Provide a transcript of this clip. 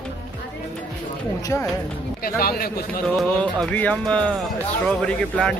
ऊंचा है। सामने कुछ। तो अभी हम स्ट्रॉबेरी के प्लांट।